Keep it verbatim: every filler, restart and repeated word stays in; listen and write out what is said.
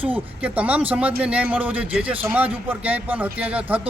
કે તમામ સમાજને ન્યાય મળવો જોઈએ. જે જે સમાજ ઉપર ક્યાંય પણ અત્યાચાર થતો.